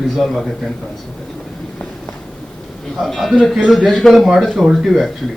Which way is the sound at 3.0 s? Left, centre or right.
Centre.